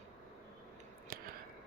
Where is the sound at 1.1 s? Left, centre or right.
Right.